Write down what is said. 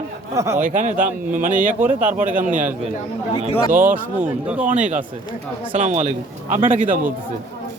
ও, এখানে দাম মানে ইয়ে করে তারপরে কেমন নিয়ে আসবেন। 10 মণ তো অনেক আছে। আসসালামু আলাইকুম, আপনারটা কি দাম বলতেছে?